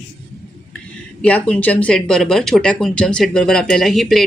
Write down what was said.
या कुंचम सेटबरोबर, छोट्या कुंचम सेटबरोबर आपल्याला ही प्लेट.